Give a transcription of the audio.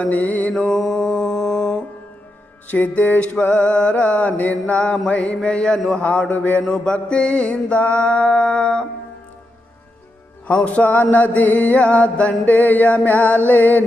ನೀನು. ಸಿದ್ದೇಶ್ವರ ನಿನ್ನ ಮಹಿಮೆಯನ್ನು ಹಾಡುವೆನು ಭಕ್ತಿಯಿಂದ. ಹಂಸ ನದಿಯ ದಂಡೆಯ ಮ್ಯಾಲೆ.